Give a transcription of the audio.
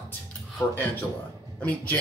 For Angela. I mean,